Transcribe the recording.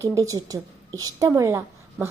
ചുറ്റും ഇഷ്ടമുള്ള.